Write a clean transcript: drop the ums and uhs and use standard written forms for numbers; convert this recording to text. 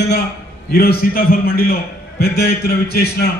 ఈరోజు సీతాఫల్ మండిలో పెద్ద ఎత్తున విచ్చేసిన.